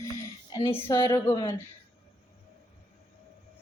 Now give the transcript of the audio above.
ছয় রকমের।